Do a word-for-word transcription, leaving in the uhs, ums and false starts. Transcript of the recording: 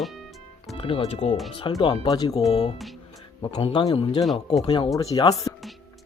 그래가지고 살도 안 빠지고 뭐 건강에 문제는 없고 그냥 오로지 야스.